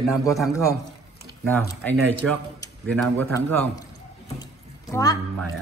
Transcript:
Việt Nam có thắng không? Nào, anh này trước. Việt Nam có thắng không? Có. Mày.